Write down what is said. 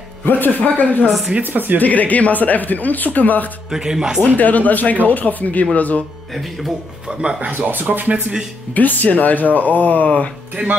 What the fuck, Alter? Was ist denn jetzt passiert? Digga, der Game Master hat einfach den Umzug gemacht. Der Game Master. Und der hat uns anscheinend K.O.-Tropfen gegeben oder so. Wie, wo, hast du auch so Kopfschmerzen wie ich? Ein bisschen, Alter. Oh. Game Master.